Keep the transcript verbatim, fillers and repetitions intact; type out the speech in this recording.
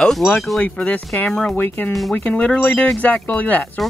Luckily for this camera, we can we can literally do exactly that. So we're